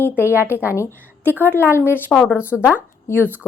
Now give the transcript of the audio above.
इथे या ठिकाणी तिखट लाल मिर्च पावडरसुद्धा यूज करू.